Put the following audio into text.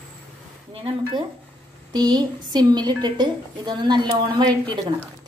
ഇനി നമുക്ക് തീ സിമ്മിലിട്ടിട്ട് ഇതൊന്ന് നല്ലോണം വഴറ്റിയെടുക്കണം.